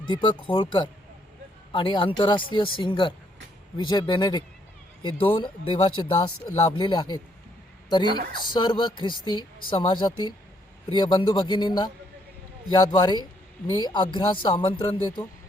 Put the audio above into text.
दीपक होळकर आणि आंतरराष्ट्रीय सिंगर विजय बेनेडिक्ट हे दोन देवाचे दास लाभलेले आहेत. तरी सर्व ख्रिस्ती समाजातील प्रिय बंधू भगिनींना याद्वारे मी आग्रहाचं आमंत्रण देतो.